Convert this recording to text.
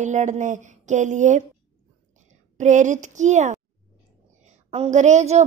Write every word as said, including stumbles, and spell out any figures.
लड़ने के लिए प्रेरित किया। अंग्रेजों।